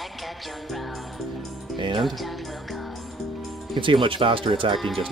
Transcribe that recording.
And you can see how much faster it's acting just